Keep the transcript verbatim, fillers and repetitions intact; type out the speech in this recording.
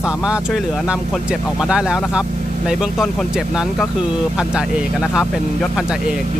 สามารถช่วยเหลือนำคนเจ็บออกมาได้แล้วนะครับในเบื้องต้นคนเจ็บนั้นก็คือพันจ่าเอกนะครับเป็นยศพันจ่าเอก